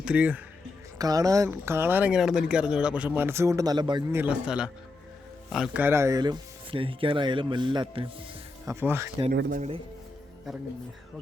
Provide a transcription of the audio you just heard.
ഇത്തിരി കാണാൻ എങ്ങനെയാണെന്ന് എനിക്ക് അറിഞ്ഞുകൂടാ, പക്ഷെ മനസ്സുകൊണ്ട് നല്ല ഭംഗിയുള്ള സ്ഥലമാണ്. ആൾക്കാരായാലും സ്നേഹിക്കാനായാലും എല്ലാത്തിനും. അപ്പോൾ ഞാനിവിടെ നിന്ന് അങ്ങോട്ട് ഇറങ്ങുന്നു.